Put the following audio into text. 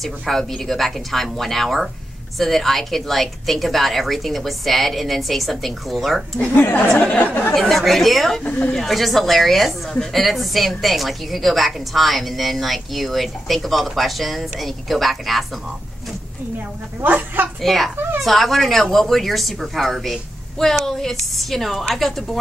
Superpower would be to go back in time 1 hour so that I could like think about everything that was said and then say something cooler in the redo, which is hilarious. And it's the same thing. Like you could go back in time and then like you would think of all the questions and you could go back and ask them all. Email everyone. Yeah. So I want to know, what would your superpower be? Well, it's, you know, I've got the